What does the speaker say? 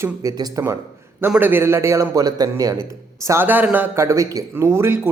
വ്യത്യസ്തമാണ്. നമ്മുടെ വിരലടയാളം പോലെ തന്നെയാണിത്. സാധാരണ കടുവയ്ക്ക് 100-ൽ.